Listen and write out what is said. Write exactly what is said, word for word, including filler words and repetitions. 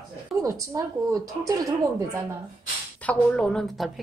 여기 놓지 말고 통째로 들고 오면 되잖아. 타고 올라오는 달팽이.